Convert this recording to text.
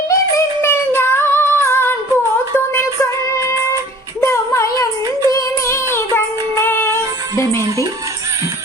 നിന്നിൽ ഞാൻ പൂത്തു നിൽക്കും ദമയന്തി നീ തന്നെ. ദമയന്തി.